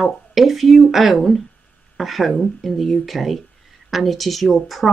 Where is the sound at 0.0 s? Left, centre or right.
Centre.